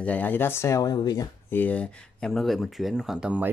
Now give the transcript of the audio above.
Giày Adidas Cell nhé quý vị nhé. Thì em nó gửi một chuyến khoảng tầm mấy.